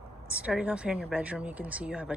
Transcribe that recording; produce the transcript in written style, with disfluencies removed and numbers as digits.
Starting off here in your bedroom, you can see you have a